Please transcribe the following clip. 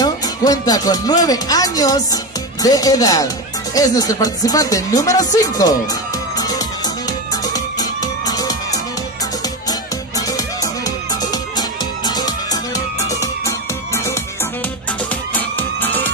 Cuenta con 9 años de edad. Es nuestro participante número 5.